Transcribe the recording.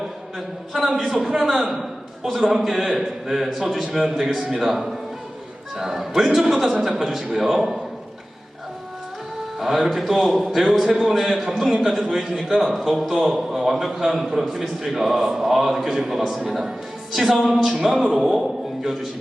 네, 환한 미소, 편안한 포즈로 함께 서주시면 되겠습니다. 자, 왼쪽부터 살짝 봐주시고요. 아, 이렇게 또 배우 세 분의 감독님까지 더해지니까 더욱더 완벽한 그런 chemistry가 느껴지는 것 같습니다. 시선 중앙으로 옮겨주시면.